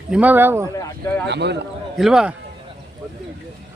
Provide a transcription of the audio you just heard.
ನಿಮ್ಮ ಯಾವ ಇಲ್ವಾ?